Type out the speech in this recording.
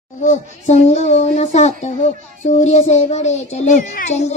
हो, संग हो न साथ हो, सूर्य से बड़े चलो, चंद्र.